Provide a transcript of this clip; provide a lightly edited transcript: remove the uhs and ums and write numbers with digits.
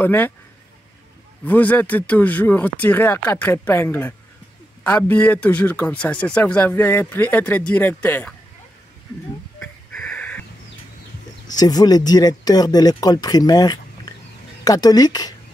Vous êtes toujours tiré à quatre épingles, habillé toujours comme ça. C'est ça, vous avez pris être directeur. C'est vous le directeur de l'école primaire catholique?